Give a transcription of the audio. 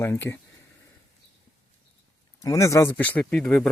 Маленькі. Вони зразу пішли під вибрання.